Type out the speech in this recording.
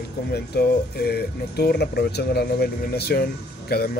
Comentó nocturna, aprovechando la nueva iluminación, que además